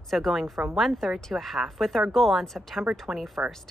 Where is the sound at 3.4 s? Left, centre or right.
Right.